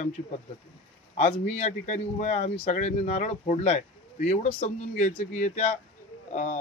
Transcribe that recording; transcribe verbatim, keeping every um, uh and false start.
आमची पद्धत आहे. आज मी या ठिकाणी उभा आहे, आम्ही सगळ्यांनी नारळ फोडलाय, तर एवढंच समजून घ्यायचं की येत्या.